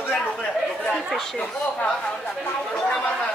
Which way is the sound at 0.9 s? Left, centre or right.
Centre.